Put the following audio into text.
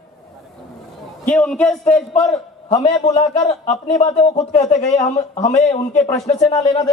कि उनके स्टेज पर हमें बुलाकर अपनी बातें वो खुद कहते गए, हमें उनके प्रश्न से ना लेना।